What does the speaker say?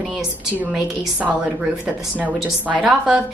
To make a solid roof that the snow would just slide off of.